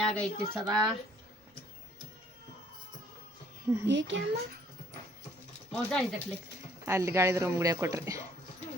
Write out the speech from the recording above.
ಐತಿ ಸದಾ. ಮೌಜಾ ಇದಕ್ಲೆ. ಅಲ್ಲಿ ಗಾಳಿದ್ರ ಗುಡಿಯಾಗ ಕೊಟ್ರಿ.